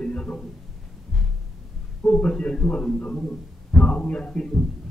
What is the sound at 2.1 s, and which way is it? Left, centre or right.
Speech, centre.